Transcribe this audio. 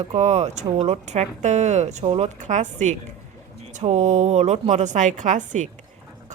ก็โชว์รถแทรกเตอร์ โชว์รถคลาสสิก โชว์รถมอเตอร์ไซค์คลาสสิก